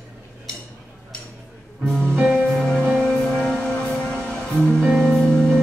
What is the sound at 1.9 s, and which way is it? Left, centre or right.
Music, centre.